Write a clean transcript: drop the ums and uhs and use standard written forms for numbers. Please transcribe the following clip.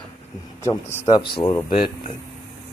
Jump the steps a little bit, but.